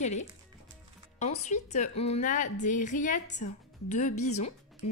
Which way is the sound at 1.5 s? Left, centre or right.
Centre.